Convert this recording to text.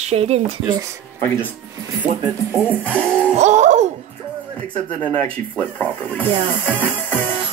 Straight into this. If I can just flip it. Oh! Oh! Toilet, except it didn't actually flip properly. Yeah.